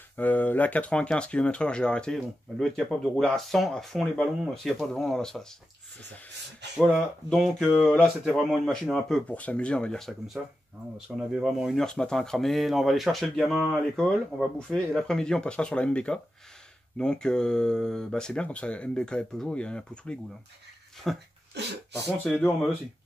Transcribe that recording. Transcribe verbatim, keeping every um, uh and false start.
Euh, là, quatre-vingt-quinze kilomètres heure, j'ai arrêté. Bon, elle doit être capable de rouler à cent, à fond les ballons, euh, s'il n'y a pas de vent dans l'espace. C'est ça. Voilà, donc euh, là, c'était vraiment une machine un peu pour s'amuser, on va dire ça comme ça. Hein, parce qu'on avait vraiment une heure ce matin à cramer. Là, on va aller chercher le gamin à l'école, on va bouffer, et l'après-midi, on passera sur la M B K. Donc, euh, bah, c'est bien comme ça, M B K et Peugeot, il y en a pour tous les goûts, là. Par contre, c'est les deux en mal aussi.